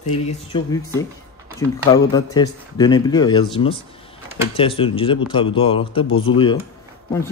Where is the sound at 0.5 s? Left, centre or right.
Centre.